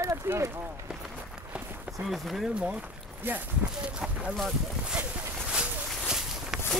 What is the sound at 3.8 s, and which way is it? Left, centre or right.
Speech, centre.